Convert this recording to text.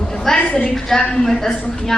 Весь рік чемними та слухняними.